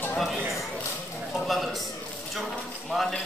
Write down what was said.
Toplanıyoruz. Toplanırız. Birçok mahalle.